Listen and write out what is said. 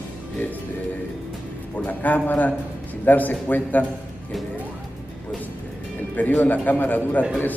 por la Cámara, sin darse cuenta que pues, el periodo en la Cámara dura 3